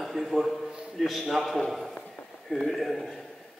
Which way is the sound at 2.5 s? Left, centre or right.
Centre.